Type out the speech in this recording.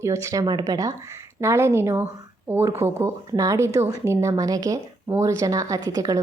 ಯೋಚನೆ ಮಾಡಬೇಡ. ನಾಳೆ ನೀನು ಊರಿಗೆ ಹೋಗು, ನಾಡಿದ್ದು ನಿನ್ನ ಮನೆಗೆ 3 ಜನ ಅತಿಥಿಗಳು.